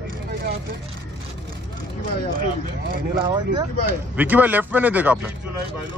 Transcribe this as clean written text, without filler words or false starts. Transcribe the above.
विक्की भाई, लेफ्ट में नहीं देखा आपने?